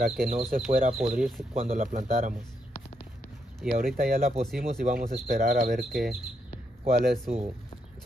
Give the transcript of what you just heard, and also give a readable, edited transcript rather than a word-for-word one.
Para que no se fuera a podrir cuando la plantáramos. Y ahorita ya la pusimos y vamos a esperar a ver cuál es su.